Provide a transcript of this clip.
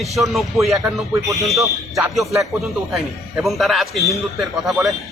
1990-91 পর্যন্ত জাতীয় ফ্ল্যাগ পর্যন্ত উঠায়নি এবং তারা আজকে হিন্দুত্বের কথা বলে।